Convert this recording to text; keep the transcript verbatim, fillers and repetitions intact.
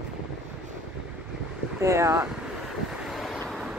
Der.